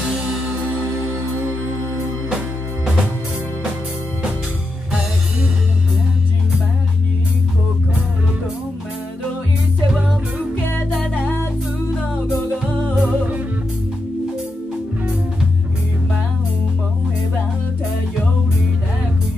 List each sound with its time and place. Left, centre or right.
0.5 s music: right
2.2 s music: centre
12.9 s music: right